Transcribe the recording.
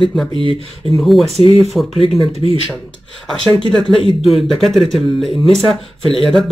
بايه؟ ان هو safe for pregnant patient. عشان كده تلاقي دكاترة النساء في العيادات.